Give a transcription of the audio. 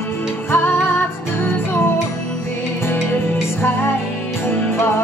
Gaat de zon weer schijnen.